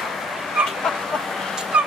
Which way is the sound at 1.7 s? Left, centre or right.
Right.